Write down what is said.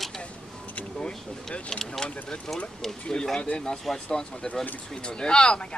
Going, the edge. Now on the red roller. So you are there, nice wide stance, want that roller between your legs. Oh my god.